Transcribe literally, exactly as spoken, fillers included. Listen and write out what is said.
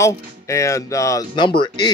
And uh, number eight.